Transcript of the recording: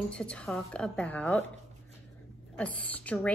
To talk about a straight.